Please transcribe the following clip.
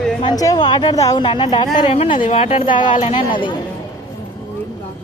మంచిగా వాటర్ తాగు నాన్న. డాక్టర్ ఏమన్నది? వాటర్ తాగాలని అన్నది.